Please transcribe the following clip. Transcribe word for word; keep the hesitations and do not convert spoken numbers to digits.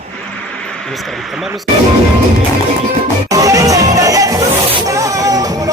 నమస్కారం, MR news.